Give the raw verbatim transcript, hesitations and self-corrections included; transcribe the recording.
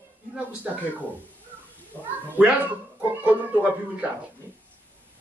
Ila kustakhe khona. Uyazi khona umuntu okaphiwa inhlanhla.